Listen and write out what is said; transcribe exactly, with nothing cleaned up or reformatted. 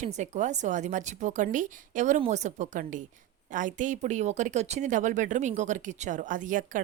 ఎక్కువ. సో అది మర్చిపోకండి, ఎవరు మోసపోకండి. అయితే ఇప్పుడు ఈ ఒకరికి వచ్చింది డబుల్ బెడ్రూమ్, ఇంకొకరికి ఇచ్చారు. అది ఎక్కడ?